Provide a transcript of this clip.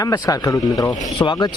નમસ્કાર ખેડૂત મિત્રો, સ્વાગત.